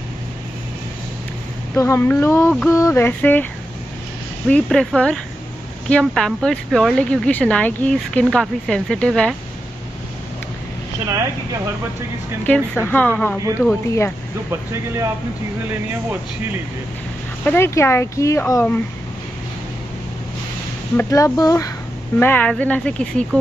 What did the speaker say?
तो हम लोग वैसे we prefer कि हम पैम्पर्स प्योर लें, क्योंकि शनाया की स्किन काफ़ी सेंसिटिव है। शनाया की क्या हर बच्चे की स्किन हाँ, वो तो होती है। जो बच्चे के लिए आपने चीज़ें लेनी है वो अच्छी लीजिए। पता है क्या है कि मतलब मैं एज इन ऐसे किसी को।